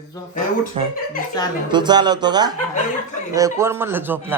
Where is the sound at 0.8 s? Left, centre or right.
Centre.